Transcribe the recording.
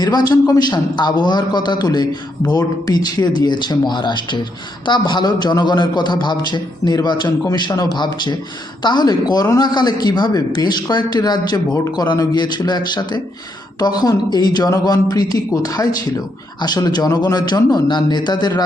নির্বাচন কমিশন আবহাওয়ার কথা তুলে ভোট পিছিয়ে দিয়েছে মহারাষ্ট্রের। তা ভালো, জনগণের কথা ভাবছে, নির্বাচন কমিশনও ভাবছে। তাহলে করোনাকালে কিভাবে বেশ কয়েকটি রাজ্যে ভোট করানো গিয়েছিল একসাথে? তখন এই জনগণ প্রীতি কোথায় ছিল? আসলে জনগণের জন্য না নেতাদের?